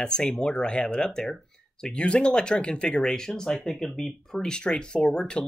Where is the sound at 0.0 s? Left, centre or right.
Centre.